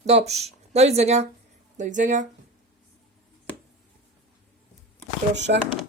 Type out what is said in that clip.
Dobrze. Do widzenia. Do widzenia. Proszę.